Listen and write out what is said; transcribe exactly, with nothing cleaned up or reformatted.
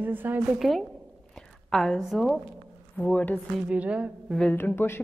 Diese Seite ging. Also wurde sie wieder wild und burschikos.